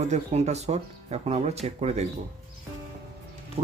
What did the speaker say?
মধ্যে কোনটা শর্ট এখন আমরা চেক করে দেখব।